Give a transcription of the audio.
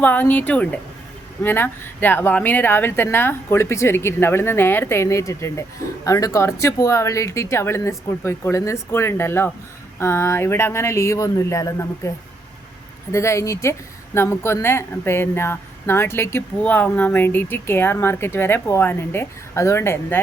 വാങ്ങിയിട്ടുമുണ്ട്. അങ്ങനെ വാമീനെ രാവിലെ തന്നെ കുളിപ്പിച്ച് ഒരുക്കിയിട്ടുണ്ട്. അവളിന്ന് നേരത്തെ എഴുന്നേറ്റിട്ടുണ്ട്. അതുകൊണ്ട് കുറച്ച് പൂ അവളിട്ടിട്ട് അവളിന്ന് സ്കൂളിൽ പോയിക്കോളും. ഇന്ന് സ്കൂളുണ്ടല്ലോ, ഇവിടെ അങ്ങനെ ലീവൊന്നുമില്ലല്ലോ നമുക്ക്. അത് കഴിഞ്ഞിട്ട് നമുക്കൊന്ന് പിന്നെ നാട്ടിലേക്ക് പൂ വാങ്ങാൻ വേണ്ടിയിട്ട് KR market വരെ പോകാനുണ്ട്. അതുകൊണ്ട് എന്തായാലും.